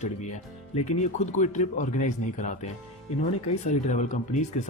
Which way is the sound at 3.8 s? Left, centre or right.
Centre.